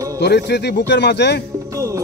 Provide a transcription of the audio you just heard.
তোর স্মৃতি বুকের মাঝে।